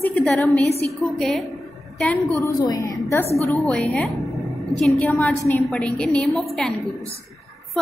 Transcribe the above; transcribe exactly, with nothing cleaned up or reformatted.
सिख धर्म में सिखों के टेन गुरुज हुए हैं, दस गुरु हुए हैं, जिनके हम आज नेम पढ़ेंगे। Name of ten gurus.